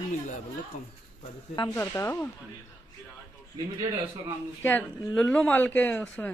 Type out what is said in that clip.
मिल रहा है मतलब कम पहले से। काम करता हो? लिमिटेड है उसका काम। क्या लुलु मॉल के उसमें?